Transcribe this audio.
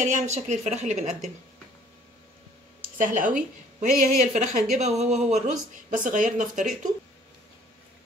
يعني شكل الفراخ اللي بنقدمها سهلة قوي، وهي هي الفراخ هنجيبها وهو هو الرز، بس غيرنا في طريقته.